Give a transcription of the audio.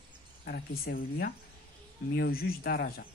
راه كيساوي ليا 102 درجة.